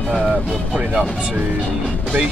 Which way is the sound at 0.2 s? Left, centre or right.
Right.